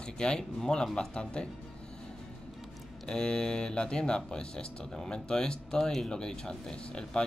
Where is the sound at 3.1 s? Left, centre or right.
Centre.